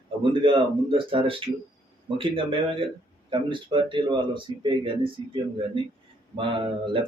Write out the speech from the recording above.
ముందుగా ముందస్తు అరెస్టులు, ముఖ్యంగా మేమే కాదు, కమ్యూనిస్ట్ పార్టీల వాళ్ళు సిపిఐ కానీ సిపిఎం కానీ మా లెఫ్ట్.